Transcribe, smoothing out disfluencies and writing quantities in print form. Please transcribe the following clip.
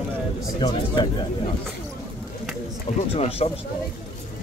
I don't expect that. I've got to know some stars.